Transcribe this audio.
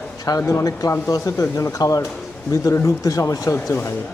সারাদিন অনেক ক্লান্ত আছে তো, এর জন্য খাবার ভিতরে ঢুকতে সমস্যা হচ্ছে ভাই।